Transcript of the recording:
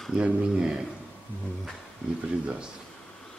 Не обменяет, не предаст.